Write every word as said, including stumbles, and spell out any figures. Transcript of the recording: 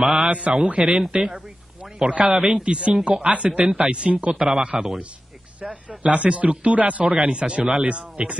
Más a un gerente por cada veinticinco a setenta y cinco trabajadores. Las estructuras organizacionales.